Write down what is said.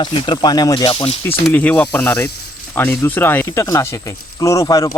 Litre पाण्यामध्ये आपण 30 milli हे वापरणार आहेत. आणि दुसरं आहे कीटकनाशक आहे. क्लोरोफायरोपास.